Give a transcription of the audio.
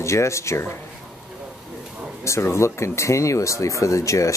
Gesture, sort of look continuously for the gesture.